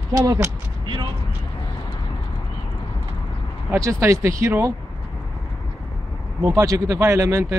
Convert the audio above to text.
Cheamă-l că Hero. Acesta este Hero. Vom face câteva elemente.